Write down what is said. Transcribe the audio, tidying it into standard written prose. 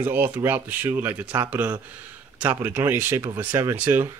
All throughout the shoe, like the top of the joint is shape of a 7-2.